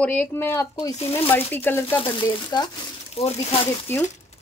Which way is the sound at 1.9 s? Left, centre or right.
Left.